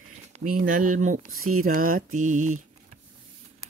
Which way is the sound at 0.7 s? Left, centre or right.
Right.